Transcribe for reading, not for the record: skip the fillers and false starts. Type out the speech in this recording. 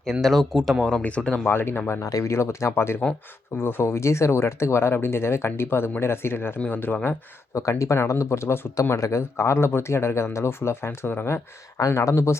எந்த அளவுக்கு கூட்டம் வரும் அப்படின்னு சொல்லிட்டு நம்ம ஆல்ரெடி நம்ம நிறைய வீடியோவில் பார்த்தீங்கன்னா பார்த்துருக்கோம். ஸோ விஜய் சார் ஒரு இடத்துக்கு வராரு அப்படின்னு தெரிஞ்சாவே கண்டிப்பாக அதுக்கு முன்னாடி ரசிகர்கள் எல்லாருமே வந்துருவாங்க. ஸோ கண்டிப்பாக நடந்து போகிறதுக்குலாம் சுத்தமாக இடம் இருக்காது, காரில் போகிறதுக்கே இடம் இருக்காது, அந்தளவு ஃபுல்லாக ஃபேன்ஸ் வந்துருவாங்க. ஆனால் நடந்து போக.